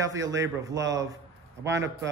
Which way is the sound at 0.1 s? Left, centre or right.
Right.